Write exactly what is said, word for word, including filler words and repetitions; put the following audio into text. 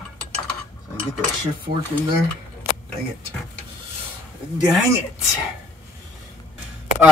So I can get that shift fork in there. Dang it. Dang it.